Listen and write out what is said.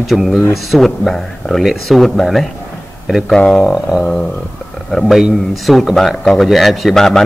ជំងឺសួតបាទរលាកសួតបាទណាឬក៏របេងសួតក៏បាទក៏យើងអាចព្យាបាលបាន។